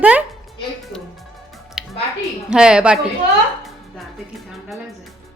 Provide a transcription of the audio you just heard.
হ্যাঁ বাটি। দাঁতে কি ঠান্ডা লাগছে?